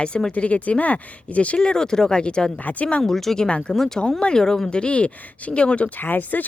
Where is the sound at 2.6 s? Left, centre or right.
Left.